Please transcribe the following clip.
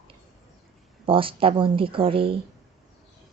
বস্তাবন্দি করে।